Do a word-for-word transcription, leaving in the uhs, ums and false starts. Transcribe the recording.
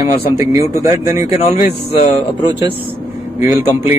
Or something new to that, then you can always uh, approach us. We will complete.